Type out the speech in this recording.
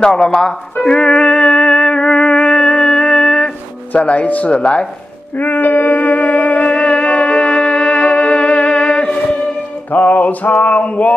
到了吗？再来一次，来。高唱我。